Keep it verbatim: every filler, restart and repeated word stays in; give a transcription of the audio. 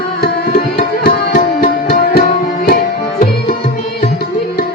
ঝাল তরঙ্গে ঝিলমিল।